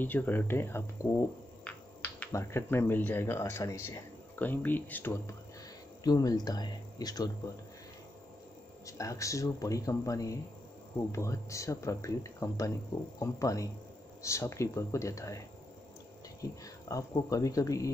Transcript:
ये जो प्रोडक्ट है आपको मार्केट में मिल जाएगा आसानी से, कहीं भी स्टोर पर। क्यों मिलता है स्टोर पर? आक्स जो बड़ी कंपनी है वो बहुत सा प्रॉफिट कंपनी शॉपकीपर को देता है, ठीक है। आपको कभी कभी।